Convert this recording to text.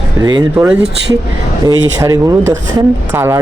Range বলে দিচ্ছি। এই যে শাড়িগুলো দেখছেন, কালার।